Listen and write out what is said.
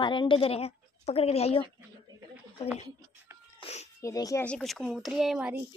हमारे अंडे दे रहे हैं, पकड़ के दिखाइयो। ये देखिए ऐसी कुछ कबूतरी है हमारी।